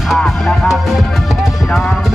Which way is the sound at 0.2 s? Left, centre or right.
Centre.